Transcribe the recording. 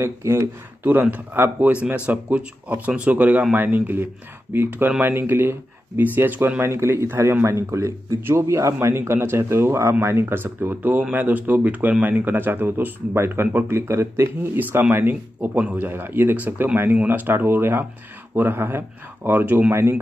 के तुरंत आपको इसमें सब कुछ ऑप्शन शो करेगा माइनिंग के लिए, बिटकॉइन माइनिंग के लिए, BCH coin mining के लिए, इथेरियम माइनिंग के लिए, जो भी आप माइनिंग करना चाहते हो आप माइनिंग कर सकते हो। तो मैं दोस्तों बिटकॉइन माइनिंग करना चाहते हो तो बिटकॉइन पर क्लिक करते ही इसका माइनिंग ओपन हो जाएगा। ये देख सकते हो माइनिंग होना स्टार्ट हो रहा है। और जो माइनिंग